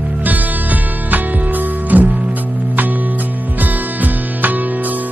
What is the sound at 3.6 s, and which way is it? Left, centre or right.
Music, right.